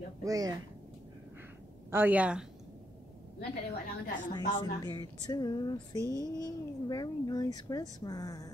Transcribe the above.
Where? Oh yeah. It's nice in there too. See? Very nice Christmas.